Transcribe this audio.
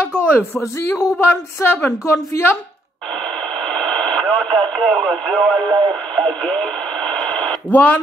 Golf 017, confirm? Delta Tango 019 again. 1.